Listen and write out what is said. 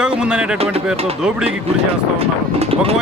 ఉద్యోగం ఉందనేటటువంటి పేరుతో దోపిడీకి గురి చేస్తూ ఉన్నారు.